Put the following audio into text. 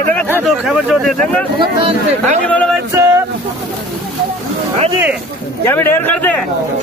देंगे, तू धोखा जो दे देंगे। हाँ जी, बोलो भाई साहब। हाँ जी, या भी ढेर कर दे।